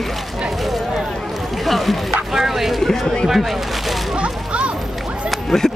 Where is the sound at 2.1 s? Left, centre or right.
Centre.